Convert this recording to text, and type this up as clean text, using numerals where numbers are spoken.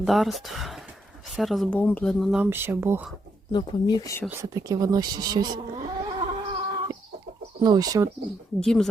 Господарств, все розбомблено, нам ще Бог допоміг, що все-таки воно ще щось, ну, що дім.